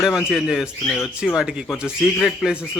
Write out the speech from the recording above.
మంచిగా ఎంజాయ్ చేస్తున్నాయి. వచ్చి వాటికి కొంచెం సీక్రెట్ ప్లేసెస్.